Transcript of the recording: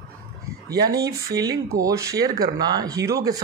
यानी फीलिंग को शेयर करना हीरो के।